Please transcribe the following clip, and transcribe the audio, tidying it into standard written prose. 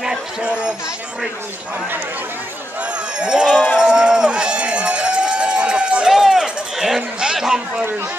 Nectar of springtime, warm and sweet, in Stomper's.